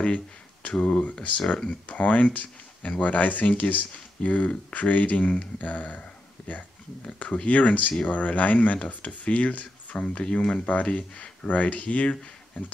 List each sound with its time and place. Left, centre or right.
0.0 s a sound: left
0.7 s speech: left
1.0 s speech: left
7.1 s speech: left
10.0 s speech: left
10.5 s speech: left